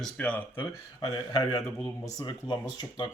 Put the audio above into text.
USB anahtarı. Hani her yerde bulunması ve kullanması çok daha